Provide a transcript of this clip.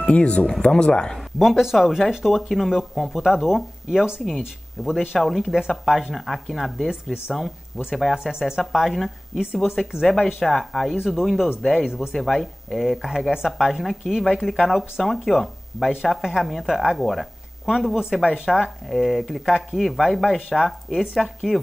ISO. Vamos lá. Bom pessoal, eu já estou aqui no meu computador e é o seguinte, eu vou deixar o link dessa página aqui na descrição, você vai acessar essa página e se você quiser baixar a ISO do Windows 10, você vai carregar essa página aqui e vai clicar na opção aqui, ó, baixar a ferramenta agora. Quando você baixar, clicar aqui, vai baixar esse arquivo.